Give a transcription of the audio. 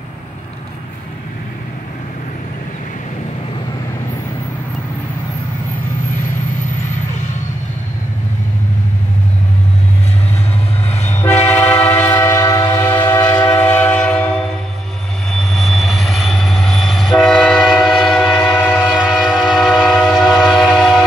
(no speech)